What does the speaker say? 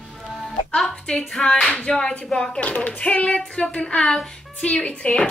Update time, jag är tillbaka på hotellet. Klockan är 2:50.